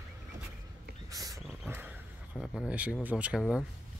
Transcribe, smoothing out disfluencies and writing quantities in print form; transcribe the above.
Qarab, mana eshigimizni ochgandan.